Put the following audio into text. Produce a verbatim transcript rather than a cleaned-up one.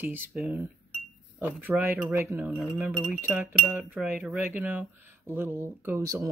Teaspoon of dried oregano. Now remember, we talked about dried oregano. A little goes a